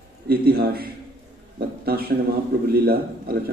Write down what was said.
ইতিহাস বা তার সঙ্গে মহাপ্রভু লীলা আলোচনা।